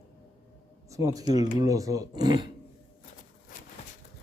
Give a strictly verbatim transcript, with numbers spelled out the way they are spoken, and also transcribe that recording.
스마트 키를 눌러서.